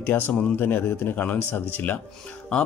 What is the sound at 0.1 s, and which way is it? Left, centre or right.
Speech, left.